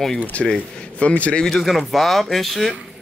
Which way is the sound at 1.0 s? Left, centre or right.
Left.